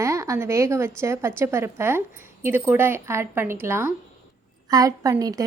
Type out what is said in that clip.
அந்த வேக வச்ச பச்சை பருப்பை இது கூட ஆட் பண்ணிக்கலாம். ஆட் பண்ணிவிட்டு.